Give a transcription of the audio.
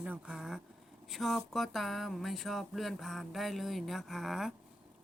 น้องคะชอบก็ตามไม่ชอบเลื่อนผ่านได้เลยนะคะ